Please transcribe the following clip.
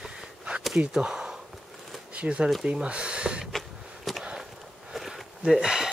はっきりと記されています。で、